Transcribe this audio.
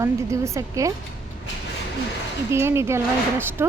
ಒಂದು ದಿವಸಕ್ಕೆ ಇದೇನಿದೆ ಅಲ್ವಾ, ಇದರಷ್ಟು.